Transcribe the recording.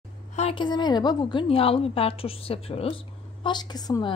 Herkese merhaba. Bugün yağlı biber turşusu yapıyoruz. Baş kısımlarını